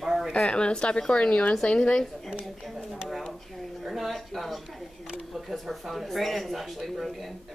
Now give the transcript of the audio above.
Alright, I'm gonna stop recording. You wanna say anything? Get that number out or not, because her phone itself is actually broken.